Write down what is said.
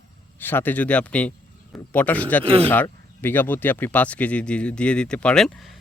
সাথে যদি আপনি পটাশ জাতীয় সার বিঘা প্রতি আপনি 5 কেজি দিয়ে দিতে পারেন।